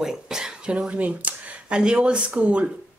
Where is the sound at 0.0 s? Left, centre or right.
Centre; by 1.8 s right.